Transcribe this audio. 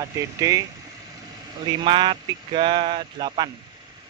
HDD 538.